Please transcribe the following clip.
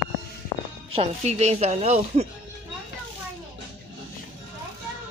Trying to see things I know.